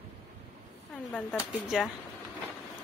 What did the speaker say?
Ano banta pizza?